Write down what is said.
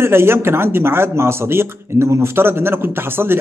الأيام كان عندي ميعاد مع صديق، ان من المفترض ان أنا كنت هصلي.